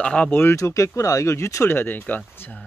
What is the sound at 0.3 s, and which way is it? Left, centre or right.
Speech, left.